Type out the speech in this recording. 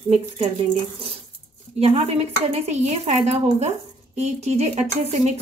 Mix कर देंगे। यहाँ पे मिक्स करने से ये फ़ायदा होगा कि चीज़ें अच्छे से मिक्स।